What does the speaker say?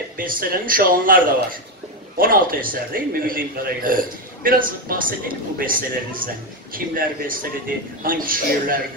Bestelenmiş olanlar da var. 16 eser değil mi bildiğim kadarıyla? Evet. Biraz bahsedelim bu bestelerinizden. Kimler besteledi, hangi şiirlerdi?